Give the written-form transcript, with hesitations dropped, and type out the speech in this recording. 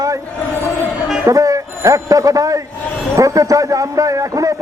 তবে একটা কথাই বলতে চাই যে আমরা এখনো।